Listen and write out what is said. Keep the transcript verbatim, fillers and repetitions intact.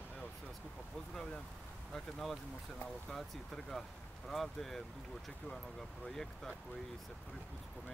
Evo, sve vas skupa pozdravljam. Dakle, nalazimo se na lokaciji Trga Pravde, dugo očekivanoga projekta koji se prvi put spomenuo.